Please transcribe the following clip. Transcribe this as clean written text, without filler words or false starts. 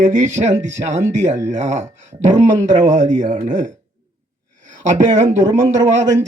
യതീഷ് ശാന്തി ശാന്തിയല്ല, ദുർമന്ത്രവാദിയാണ്. അദ്ദേഹം ദുർമന്ത്രവാദം.